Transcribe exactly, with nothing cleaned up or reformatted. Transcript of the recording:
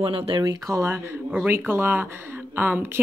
One of the Ricola, Ricola um,